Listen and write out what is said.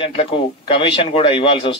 ఏజెంట్లకు కమిషన్ కూడా ఇవ్వాల్సి వస్తుంది.